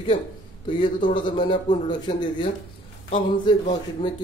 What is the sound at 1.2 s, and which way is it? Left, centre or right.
A man's voice, centre.